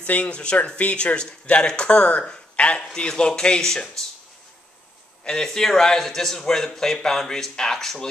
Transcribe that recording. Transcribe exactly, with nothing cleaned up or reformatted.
Things or certain features that occur at these locations. And they theorize that this is where the plate boundaries actually